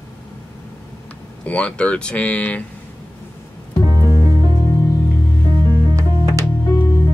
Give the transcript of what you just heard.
113.